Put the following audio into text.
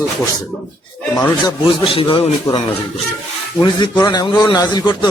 করছে। মানুষ যা বুঝবে সেইভাবে উনি কোরআন নাজিল করছে। উনি যদি কোরআন এমনভাবে নাজিল করতো।